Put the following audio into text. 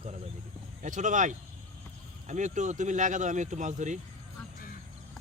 করা যায় দেখি। এ ছোট ভাই, আমি একটু, তুমি লাগা দাও, আমি একটু মাছ ধরি। আচ্ছা।